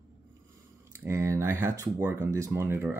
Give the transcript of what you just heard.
And I had to work on this monitor.